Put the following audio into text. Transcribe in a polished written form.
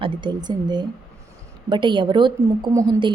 అది తెలిసిందే. బట్ ఎవరో ముక్కు మొహం.